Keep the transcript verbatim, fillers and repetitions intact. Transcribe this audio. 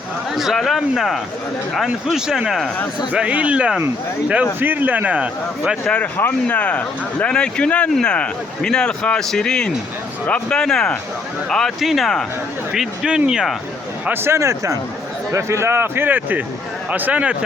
Zalemna enfusena ve illem teğfir lena ve terhamna lenekünenne minel hasirin. Rabbena atina fid dünya haseneten ve fil ahireti haseneten.